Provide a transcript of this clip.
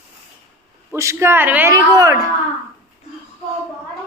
Pushkar, very good.